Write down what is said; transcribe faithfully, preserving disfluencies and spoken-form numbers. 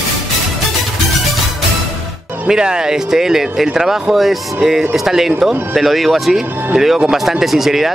Mira, este, el, el trabajo es, eh, está lento, te lo digo así, te lo digo con bastante sinceridad.